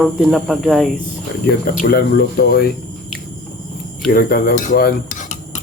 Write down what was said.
Ang tinapa, guys. Diyan tapulan mo luto oy. Sirag tataw kuan.